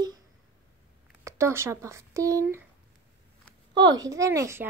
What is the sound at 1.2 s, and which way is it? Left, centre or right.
Speech, centre.